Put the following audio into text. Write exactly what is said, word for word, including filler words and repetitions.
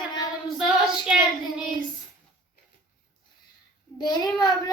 Kanalımıza hoş geldiniz. Benim ablam.